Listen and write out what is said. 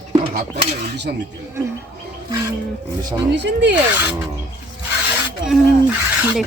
আমার হাত পা না ইঞ্জেকশন দিতে। ইঞ্জেকশন দিয়ে।